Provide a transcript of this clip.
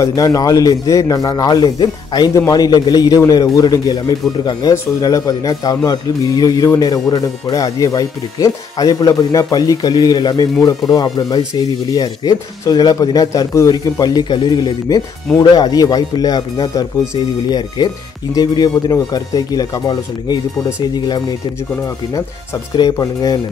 பார்த்தீங்கன்னா 4லேருந்து 5 மாநிலங்களில் இரவு நேர ஊரடங்கு எல்லாமே போட்டிருக்காங்க. ஸோ இதனால பார்த்தீங்கன்னா தமிழ்நாட்டிலும் இரவு நேர ஊரடங்கு போட அதிக வாய்ப்பு இருக்குது. அதே போல் பார்த்தீங்கன்னா பள்ளி கல்லூரிகள் எல்லாமே மூடப்படும் அப்படின்ற மாதிரி செய்தி வெளியாக இருக்குது. ஸோ இதனால் பார்த்தீங்கன்னா தற்போது வரைக்கும் பள்ளி கல்லூரிகள் எதுவுமே மூட அதிக வாய்ப்பு இல்லை அப்படின்னு தான் தற்போது செய்தி வெளியாக இருக்குது. இந்த வீடியோ பற்றின உங்கள் கருத்தை கீழே கமெண்ட்ல சொல்லுங்கள். இது போன்ற செய்திகளாக நீங்கள் தெரிஞ்சுக்கணும் அப்படின்னா சப்ஸ்கிரைப் பண்ணுங்கள்.